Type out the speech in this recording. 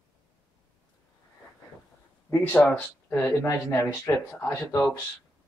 These are imaginary stripped isotopes.